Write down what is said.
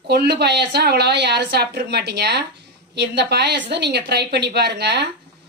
கொள்ளு பாயாசம் அவ்வளோவா யாரும் சாப்பிட்ருக்க மாட்டீங்க. இந்த பாயாசத்தை நீங்கள் ட்ரை பண்ணி பாருங்கள்.